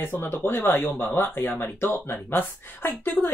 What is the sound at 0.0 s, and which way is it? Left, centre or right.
Speech, left.